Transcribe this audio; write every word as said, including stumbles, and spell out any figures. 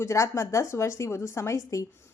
ગુજરાતમાં દસ વર્ષથી વધુ સમયથી.